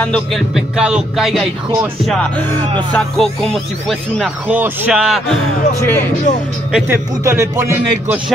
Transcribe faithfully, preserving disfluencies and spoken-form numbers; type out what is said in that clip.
Que el pescado caiga y joya. Lo saco como si fuese una joya. Che, este puto le ponen el collar.